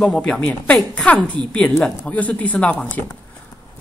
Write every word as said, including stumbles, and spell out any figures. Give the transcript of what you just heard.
胞膜表面被抗体辨认，哦，又是第三道防线。